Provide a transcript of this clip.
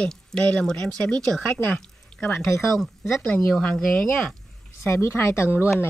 Đây là một em xe buýt chở khách này. Các bạn thấy không? Rất là nhiều hàng ghế nhá. Xe buýt 2 tầng luôn này.